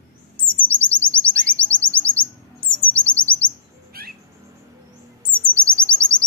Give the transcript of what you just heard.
(no speech)